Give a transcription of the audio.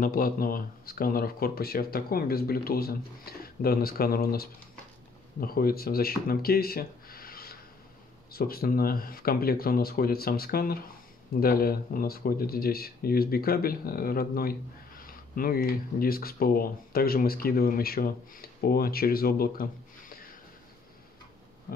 Одноплатного сканера в корпусе Автоком без Bluetooth. Данный сканер у нас находится в защитном кейсе. Собственно, в комплект у нас входит сам сканер. Далее у нас входит здесь USB кабель родной, ну и диск с ПО. Также мы скидываем еще ПО через облако.